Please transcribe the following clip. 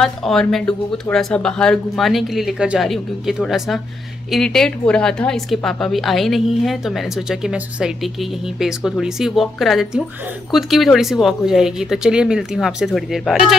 और मैं डुगू को थोड़ा सा बाहर घुमाने के लिए लेकर जा रही हूँ क्योंकि थोड़ा सा इरिटेट हो रहा था, इसके पापा भी आए नहीं हैं, तो मैंने सोचा कि मैं सोसाइटी के यहीं पे इसको थोड़ी सी वॉक करा देती हूँ, खुद की भी थोड़ी सी वॉक हो जाएगी। तो चलिए मिलती हूँ आपसे थोड़ी देर बाद।